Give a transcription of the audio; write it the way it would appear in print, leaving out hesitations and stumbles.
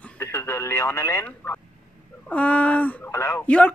This is Leona Lane. Hello. You are